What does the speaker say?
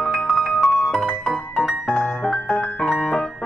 (no speech)